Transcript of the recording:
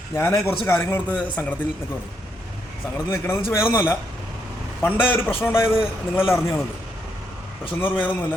ഞാൻ കുറച്ച് കാര്യങ്ങളോർത്ത് സങ്കടത്തിൽ നിൽക്കുകയാണ്. സങ്കടത്തിൽ നിൽക്കണമെന്ന് വെച്ചാൽ വേറൊന്നുമല്ല, പണ്ട് ഒരു പ്രശ്നം ഉണ്ടായത് നിങ്ങളെല്ലാം അറിഞ്ഞു കാണുമല്ലോ. പ്രശ്നം എന്ന് പറഞ്ഞാൽ വേറൊന്നുമല്ല.